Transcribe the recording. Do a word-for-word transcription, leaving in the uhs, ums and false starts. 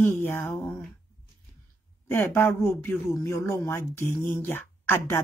Ìyá o. Bẹ́ẹ̀ bá rò bí rò mí, Ọlọ́run á jẹ yín yà. Àdàbí.